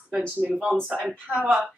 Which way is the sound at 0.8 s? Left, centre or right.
Right.